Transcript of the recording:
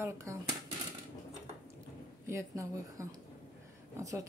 Jedna łycha. A co?